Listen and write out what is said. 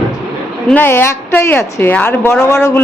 না, একটাই আছে, আর বড় বড়গুলো।